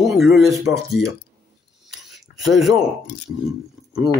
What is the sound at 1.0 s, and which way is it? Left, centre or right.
Speech, left.